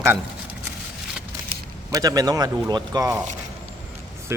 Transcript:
กัน ไม่จำเป็นต้องมาดูรถก็